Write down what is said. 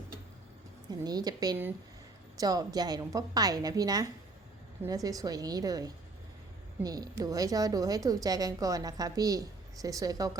อันนี้จะเป็น จอบใหญ่หลวงพ่อไปนะพี่นะ เนื้อสวยๆอย่างนี้เลย นี่ดูให้ชอบดูให้ถูกใจกันก่อนนะคะ พี่สวยๆเก่า